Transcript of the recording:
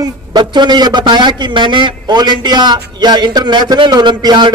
बच्चों ने यह बताया कि मैंने ऑल इंडिया या इंटरनेशनल ओलंपियाड।